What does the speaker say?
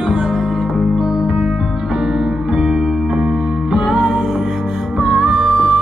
What?